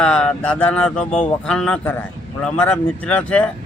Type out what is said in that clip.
દાદાના તો બહુ વખાણ ન કરાય, પણ અમારા મિત્ર છે.